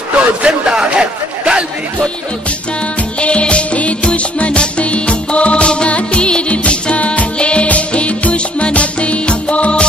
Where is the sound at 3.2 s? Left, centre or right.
Left.